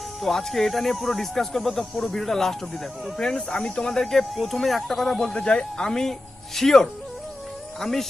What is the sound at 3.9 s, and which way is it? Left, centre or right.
Speech, centre.